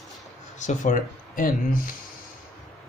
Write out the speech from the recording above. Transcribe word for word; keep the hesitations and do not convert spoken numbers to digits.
So for n.